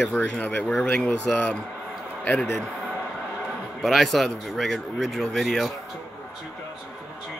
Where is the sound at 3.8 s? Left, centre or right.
Centre.